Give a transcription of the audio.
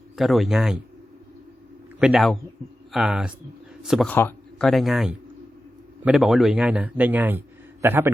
ก็รวยง่าย เป็นดาว สุภเคราะห์ก็ได้ง่าย ไม่ได้บอกว่ารวยง่ายนะ ได้ง่าย แต่ถ้าเป็น